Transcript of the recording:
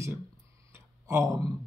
Um,